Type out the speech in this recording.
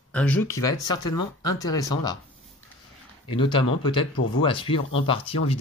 Un jeu qui va être certainement intéressant là. Et notamment peut-être pour vous à suivre en partie en vidéo.